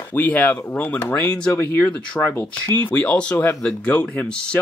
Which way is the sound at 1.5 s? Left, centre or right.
Left.